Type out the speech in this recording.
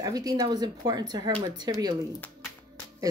Everything that was important to her materially.